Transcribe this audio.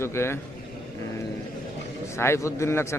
চুকে সাইফুদ্দিন লেখছেন।